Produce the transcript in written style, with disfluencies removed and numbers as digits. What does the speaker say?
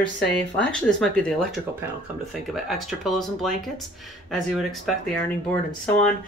Safe. Well, actually, this might be the electrical panel, come to think of it. Extra pillows and blankets, as you would expect, the ironing board and so on.